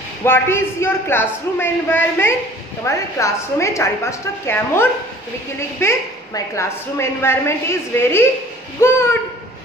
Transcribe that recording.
What is your classroom environment? তোমাদের ক্লাসরুমের চারিপাশটা কেমন? তুমি কি লিখবে? My classroom environment is very good.